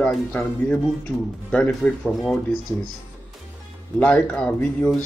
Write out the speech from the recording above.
That you can be able to benefit from all these things. Like our videos,